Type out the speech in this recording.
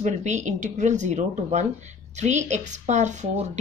Will be integral 0 to 1 3x power 4.